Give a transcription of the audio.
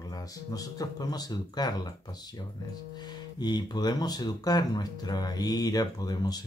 Nosotros podemos educar las pasiones y podemos educar nuestra ira, podemos